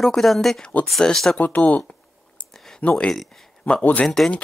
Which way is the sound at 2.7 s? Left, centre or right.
Centre.